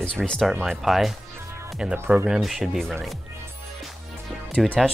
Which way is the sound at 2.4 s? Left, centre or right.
Centre.